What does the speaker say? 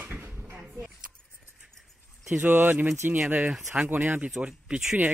听说你们今年的产果量比去年。